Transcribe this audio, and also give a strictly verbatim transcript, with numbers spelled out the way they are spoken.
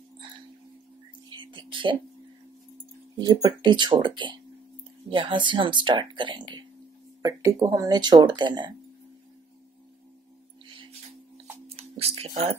ये देखिए, ये पट्टी छोड़ के यहाँ से हम स्टार्ट करेंगे। पट्टी को हमने छोड़ देना है। उसके बाद।